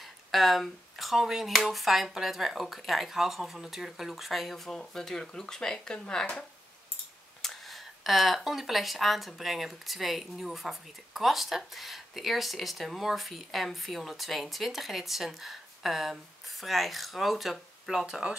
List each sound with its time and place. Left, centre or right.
0.0 s speech: centre
7.4 s speech: centre